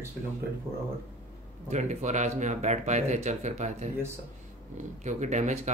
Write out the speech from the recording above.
It's belong 24 hour. 24 hours में आप बैठ पाए थे, चल फिर पाए थे? Yes sir. क्योंकि डैमेज।